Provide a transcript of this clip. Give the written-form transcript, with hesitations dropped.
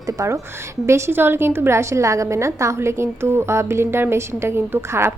পারো। বেশি জল কিন্তু ব্রাশে লাগাবে না, তাহলে কিন্তু ব্লেন্ডার মেশিনটা কিন্তু খারাপ।